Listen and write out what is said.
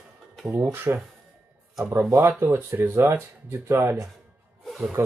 лучше обрабатывать, срезать детали.